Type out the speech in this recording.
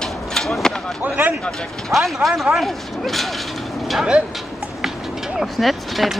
Und renn! Ran, ran, ran! Aufs Netz treten.